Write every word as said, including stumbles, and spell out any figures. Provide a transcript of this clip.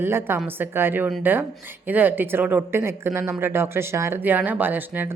എല്ലാ താമസക്കാരും ഉണ്ട്. ഇത് ടീച്ചറോട് ഒട്ടി നിൽക്കുന്ന നമ്മുടെ ഡോക്ടർ ശാരദയാണ്. ബാലകൃഷ്ണൻ.